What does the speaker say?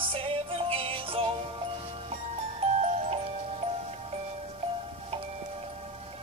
7 years old.